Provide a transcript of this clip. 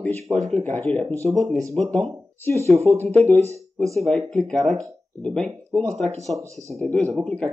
Bit, pode clicar direto nesse botão. Se o seu for 32, você vai clicar aqui, tudo bem? Vou mostrar aqui só para o 62, eu vou clicar.